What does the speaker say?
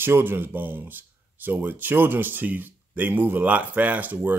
Children's bones. So with children's teeth, they move a lot faster, whereas